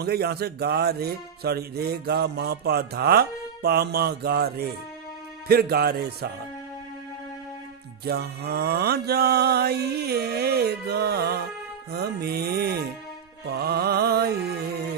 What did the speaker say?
होंगे। यहां से गा रे, सॉरी रे गा मा पा धा पा मा गा रे, फिर गा रे सा। जहां जाइएगा हमें पाइएगा।